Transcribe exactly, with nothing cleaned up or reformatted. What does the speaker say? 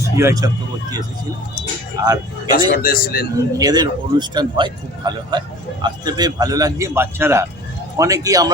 সুজয় চক্রবর্তী এসেছিল। আর এদের এসেছিলেন। এদের অনুষ্ঠান হয়, খুব ভালো হয়। আসতে পেরে ভালো লাগছে। বাচ্চারা অনেকেই আমরা।